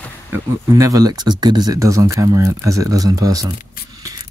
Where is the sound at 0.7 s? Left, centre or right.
Centre.